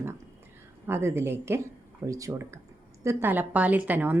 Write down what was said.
അത് ഇതിലേക്ക് ഒഴിച്ചു കൊടുക്കാം. ഇത് തലപ്പാലിൽ തന്നെ.